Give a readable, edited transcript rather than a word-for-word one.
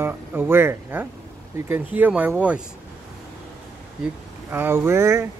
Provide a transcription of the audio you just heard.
Aware, huh? You can hear my voice. You are aware.